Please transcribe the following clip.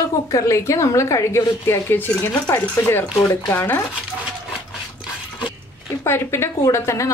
കുക്കറിലേക്ക് നമ്മൾ കഴുകി വൃത്തിയാക്കി വെച്ചിരിക്കുന്ന പരിപ്പ് ചേർത്ത് കൊടുക്കുകയാണ്. ഈ പരിപ്പിന്റെ കൂടെ തന്നെ